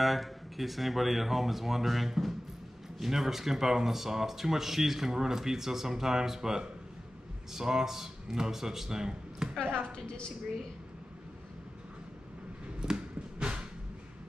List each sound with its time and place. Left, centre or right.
0.0 s a man's voice: centre; by 9.5 s right
9.9 s a woman's voice: left
12.8 s a sound: right